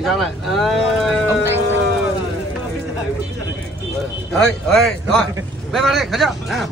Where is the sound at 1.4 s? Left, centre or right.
Centre.